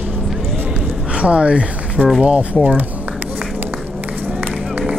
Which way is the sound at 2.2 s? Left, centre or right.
Right.